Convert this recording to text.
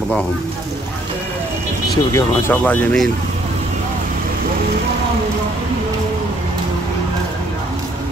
مرضاهم. شوف كيف ما شاء الله جميل.